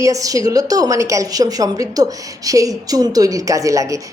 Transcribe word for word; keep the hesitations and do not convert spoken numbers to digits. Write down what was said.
সেগুলো তো মানে ক্যালসিয়াম সমৃদ্ধ, সেই চুন তৈরির কাজে লাগে।